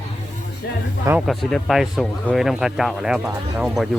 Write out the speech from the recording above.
เฮาก็สิได้ไปส่งเขยนำเขาเจ้าแล้ว บาดเฮาบ่อยู